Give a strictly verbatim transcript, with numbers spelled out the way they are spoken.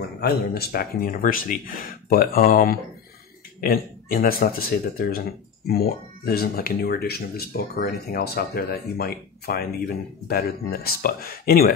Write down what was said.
When I learned this back in university, but um, and and that's not to say that there isn't more, there isn't like a newer edition of this book or anything else out there that you might find even better than this. But anyway.